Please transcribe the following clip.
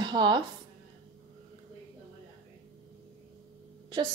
Half, just